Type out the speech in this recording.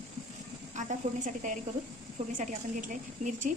आता फोडणीसाठी तयारी करू. फोडणीसाठी आपण घेतले मिरची.